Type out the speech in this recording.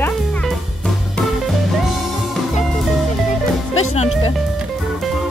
Weź rączkę.